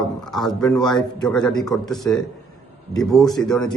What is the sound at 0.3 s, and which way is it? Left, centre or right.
Speech, centre.